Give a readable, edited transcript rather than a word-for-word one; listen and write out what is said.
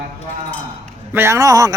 แม่นหยังน้อ ฮ้องกั